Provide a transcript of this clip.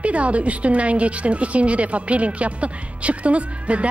Bir daha da üstünden geçtin, ikinci defa peeling yaptın, çıktınız ve